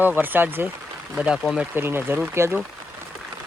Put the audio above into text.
વરસાદ છે, બધા કોમેન્ટ કરીને જરૂર કહેજો.